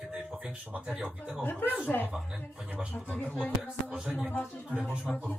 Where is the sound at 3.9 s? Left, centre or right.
Centre.